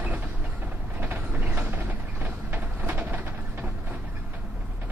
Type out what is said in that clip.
(no speech)